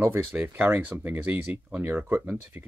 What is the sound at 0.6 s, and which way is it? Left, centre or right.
Speech, right.